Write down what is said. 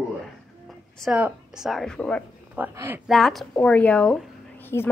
So, sorry for what, that's Oreo. He's